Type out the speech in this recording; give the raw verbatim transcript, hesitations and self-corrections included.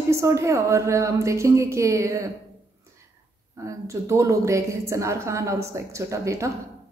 Episode है और हम देखेंगे कि जो दो लोग रह गए हैं, चनार खान और उसका एक छोटा बेटा।